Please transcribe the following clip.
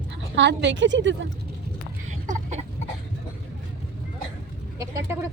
হাত দেখেছি তো। একটা একটা করে।